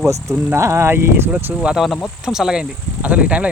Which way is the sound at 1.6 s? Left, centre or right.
Centre.